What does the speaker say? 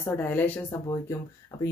Dilation സംഭവിക്കും. അപ്പോൾ